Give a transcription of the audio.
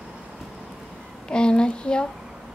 Cái này nó hiếu.